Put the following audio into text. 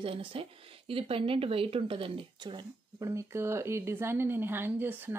Design వస్తాయి. ఇది pendant wait ఉంటుందండి. చూడండి, ఇప్పుడు మీకు ఈ డిజైన్ని నేను హ్యాంగ్ చేస్తున్నాను.